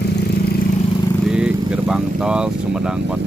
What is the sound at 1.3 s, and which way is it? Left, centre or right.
Speech, centre.